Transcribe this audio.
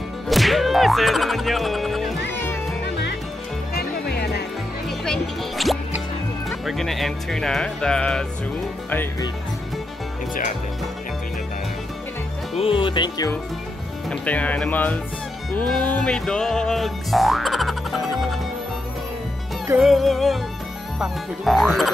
Ay, saya naman niya, oh. Tama? Kano babayaran? 28. We're gonna enter na the zoo. Ay, wait. Yun si ate. Enter na tayo. Ooh, thank you. Hanap tayo ng animals. Ooh, may dogs! Go!